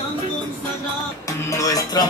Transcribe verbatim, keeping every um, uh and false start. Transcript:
Nuestra.